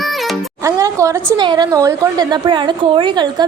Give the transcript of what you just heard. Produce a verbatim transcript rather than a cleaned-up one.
അങ്ങനെ കുറച്ച് നേരം നോക്കിക്കൊണ്ടിരുന്നപ്പോഴാണ് കോഴികൾക്ക്.